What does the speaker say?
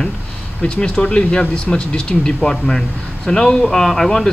Which means totally we have this much distinct department. So now I want to